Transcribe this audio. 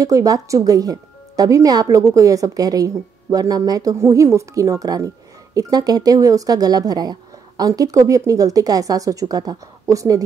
कोई बात चुभ गई है, तभी मैं आप लोगों को यह सब कह रही हूँ, वरना मैं तो हूँ ही मुफ्त की नौकरानी। इतना कहते हुए उसका गला भर आया। अंकित को भी अपनी गलती का एहसास हो चुका था। उसने।